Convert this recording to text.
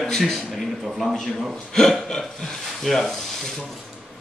Precies. Daar ging een paar vlammetje omhoog. Ja.